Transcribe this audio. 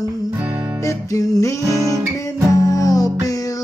If you need me now, be.